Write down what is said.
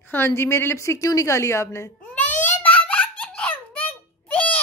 हाँ जी, मेरी लिपस्टिक क्यों निकाली आपने? नहीं बाबा की लिपस्टिक थी।